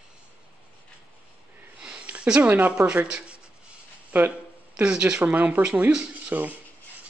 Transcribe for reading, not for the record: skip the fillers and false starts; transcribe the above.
It's certainly not perfect, but this is just for my own personal use, so.